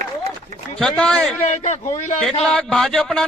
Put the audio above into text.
છતાંય કેટલાક ભાજપના